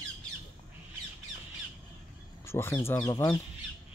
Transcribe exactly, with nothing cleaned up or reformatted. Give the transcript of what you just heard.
שהוא אכן זהב לבן.